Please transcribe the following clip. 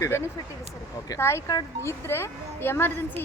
Benefit ಇದೆ sir. ತಾಯಿ card ಇದ್ರೆ ಎಮರ್ಜೆನ್ಸಿ.